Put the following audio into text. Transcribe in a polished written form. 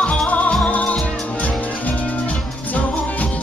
Don't.